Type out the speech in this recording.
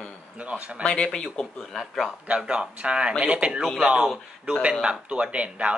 นึกออกใช่ไหม ไม่ได้ไปอยู่กลุ่มอื่นแล้ว drop แล้ว drop ใช่ มาอยู่ ไม่ได้เป็นลูกรอง กลุ่มนี้แล้วดู ดูเป็นแบบตัวเด่นดาว